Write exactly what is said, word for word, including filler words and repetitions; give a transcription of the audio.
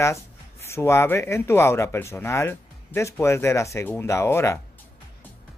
Suave en tu aura personal después de la segunda hora.